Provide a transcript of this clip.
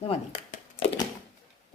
ഇത് മതി.